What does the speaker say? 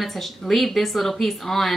To leave this little piece on.